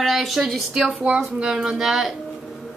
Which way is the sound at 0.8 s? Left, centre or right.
Centre.